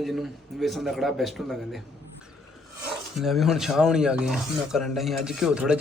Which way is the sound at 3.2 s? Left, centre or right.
Centre.